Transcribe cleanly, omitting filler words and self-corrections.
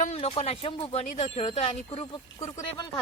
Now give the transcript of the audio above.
नको ना, शंभू पण इथं खेळतोय आणि कुरकुरे पण.